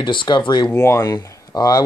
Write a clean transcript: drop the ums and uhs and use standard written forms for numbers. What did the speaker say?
Discovery 1. I